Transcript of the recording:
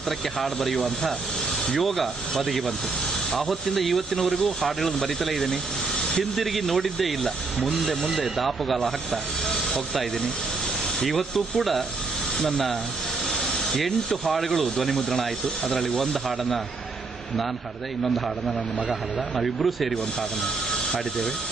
ಚಿತ್ರಕ್ಕೆ ಹಾಡು ಬರೆಯುವಂಥ ಯೋಗ ಒದಗಿ ಬಂತು. ಆ ಹೊತ್ತಿಂದ ಇವತ್ತಿನವರೆಗೂ ಹಾಡುಗಳನ್ನು ಬರೀತಲೇ ಇದ್ದೀನಿ. ಹಿಂದಿರುಗಿ ನೋಡಿದ್ದೇ ಇಲ್ಲ. ಮುಂದೆ ಮುಂದೆ ದಾಪುಗಾಲ ಹಾಕ್ತಾ ಹೋಗ್ತಾ ಇದ್ದೀನಿ. ಇವತ್ತು ಕೂಡ ನನ್ನ 8 ಹಾಡುಗಳು ಧ್ವನಿಮುದ್ರಣ ಆಯಿತು. ಅದರಲ್ಲಿ ಒಂದು ಹಾಡನ್ನು ನಾನು ಹಾಡಿದೆ, ಇನ್ನೊಂದು ಹಾಡನ್ನು ನನ್ನ ಮಗ ಹಾಡಿದ. ನಾವಿಬ್ಬರೂ ಸೇರಿ ಒಂದು ಹಾಡನ್ನು ಹಾಡಿದ್ದೇವೆ.